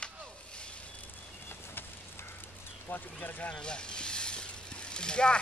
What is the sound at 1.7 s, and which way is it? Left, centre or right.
Vehicle, left.